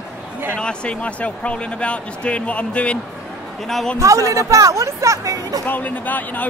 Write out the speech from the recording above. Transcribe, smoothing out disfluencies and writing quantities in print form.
Then I see myself prowling about, just doing what I'm doing. You know, on the Bowling about, what does that mean? Bowling about, you know,